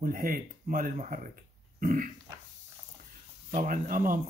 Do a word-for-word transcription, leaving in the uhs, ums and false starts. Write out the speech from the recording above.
وال head مال المحرك. طبعا امامكم.